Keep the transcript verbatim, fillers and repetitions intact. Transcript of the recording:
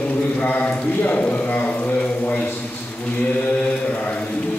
Ra bia wa ga we wai si si we ra ni.